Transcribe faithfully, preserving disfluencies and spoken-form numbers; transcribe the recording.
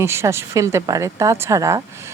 নিঃশ্বাস ফেলতে পারে। তাছাড়া।